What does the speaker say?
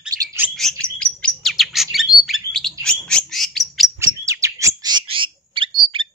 (no speech)